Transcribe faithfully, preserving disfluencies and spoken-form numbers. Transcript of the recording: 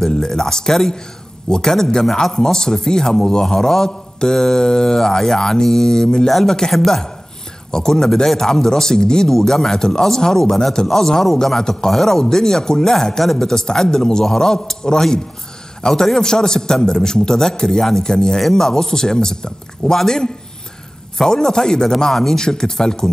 العسكري، وكانت جامعات مصر فيها مظاهرات يعني من اللي قلبك يحبها. وكنا بداية عام دراسي جديد، وجامعة الأزهر وبنات الأزهر وجامعة القاهرة والدنيا كلها كانت بتستعد لمظاهرات رهيبة، أو تقريبا في شهر سبتمبر، مش متذكر يعني، كان يا إما أغسطس يا إما سبتمبر. وبعدين فقلنا طيب يا جماعة مين شركة فالكون؟